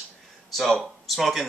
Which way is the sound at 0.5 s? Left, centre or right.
Centre.